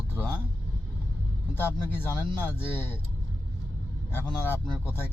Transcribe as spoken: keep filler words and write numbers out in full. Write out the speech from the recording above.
হ্যাঁ? কিন্তু আপনি কি জানেন না যে এখন আর আপনার কোথায়?